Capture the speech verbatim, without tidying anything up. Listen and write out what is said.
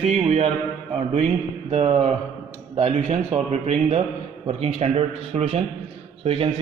See, we are uh, doing the dilutions or preparing the working standard solution. So you can see.